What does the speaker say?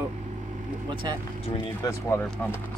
What's that? Do we need this water pump?